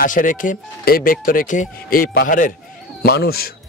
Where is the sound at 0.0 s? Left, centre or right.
Left.